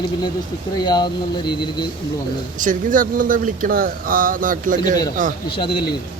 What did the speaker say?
പിന്നെ ഇത് സ്റ്റിക്കർ ചെയ്യാന്നുള്ള രീതിയിലേക്ക് നമ്മൾ വന്നത്. ശരിക്കും ചേട്ടൻ എന്താ വിളിക്കണ ആ നാട്ടിലൊക്കെ? നിഷാദ് കല്ലിങ്ങൽ.